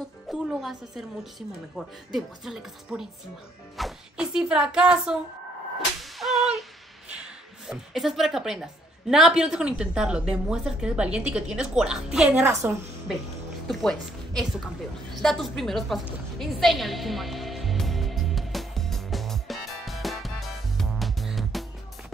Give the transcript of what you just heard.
Tú lo vas a hacer muchísimo mejor. Demuéstrale que estás por encima. ¿Y si fracaso? Ay. Eso es para que aprendas. Nada pierdes con intentarlo. Demuestras que eres valiente y que tienes coraje. Tiene razón. Ve, tú puedes. Eso, campeón. Da tus primeros pasitos. Enséñale tu mano.